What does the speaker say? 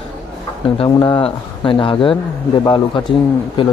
नोंथांमोना नायनो हागोन बे बालुखाथिं।